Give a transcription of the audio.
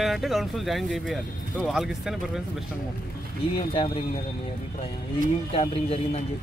అంటే government school join చేయాలి. So వాళ్ళకి ఇస్తేనే ప్రిఫరెన్స్ బెస్ట్ అనుకుంటున్నాను. ఈవీఎం ట్యాంపరింగ్ మీద మీ అభిప్రాయం? ఈవీఎం ట్యాంపరింగ్ జరిగిందని చెప్పి.